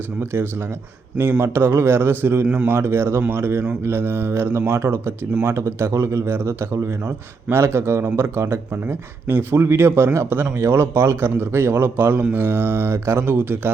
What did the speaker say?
நம்ம தேர்வு செய்யலாங்க. நீங்கள் மற்றவர்களும் வேறு ஏதாவது சிறு இன்னும் மாடு வேறு ஏதோ மாடு வேணும், இல்லை வேறு எந்த மாட்டோட பற்றி இந்த மாட்டை பற்றி தகவல்கள் வேறு ஏதாவது தகவல் வேணாலும் மேலே கக்க நம்பர் காண்டாக்ட் பண்ணுங்கள். நீங்கள் ஃபுல் வீடியோ பாருங்கள். அப்போ தான் நம்ம எவ்வளோ பால் கறந்துருக்கோம், எவ்வளோ பால் நம்ம கறந்து ஊற்று.